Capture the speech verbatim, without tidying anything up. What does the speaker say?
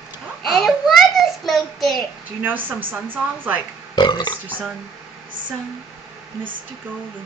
Oh. And the water smelter. Do you know some sun songs like Mister Sun, Sun, Mister Golden?